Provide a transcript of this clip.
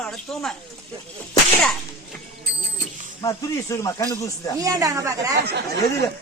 தூம. துணி சொல்லுமா, கண்ணு கூசுதா? நீ ஏன்டா அங்க பாக்குற? எதுல?